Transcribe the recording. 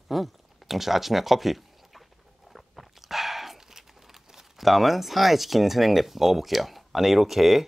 역시 아침에 커피. 다음은 상하이 치킨 스낵랩 먹어볼게요. 안에 이렇게